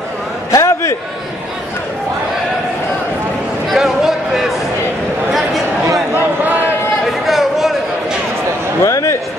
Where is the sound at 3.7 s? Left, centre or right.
Centre.